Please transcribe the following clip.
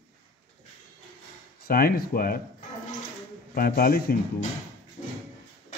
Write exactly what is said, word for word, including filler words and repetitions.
Sine square पैंतालीस into.